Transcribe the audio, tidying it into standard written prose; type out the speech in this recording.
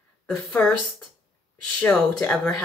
The first show to ever